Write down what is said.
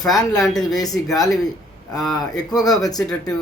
Fan లాంటిది వేసి గాలి ఎక్కువగా వచ్చేటట్టు.